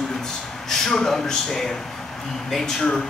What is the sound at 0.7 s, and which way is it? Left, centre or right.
A man's voice, centre.